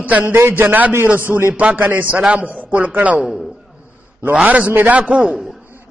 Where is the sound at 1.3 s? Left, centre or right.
Right.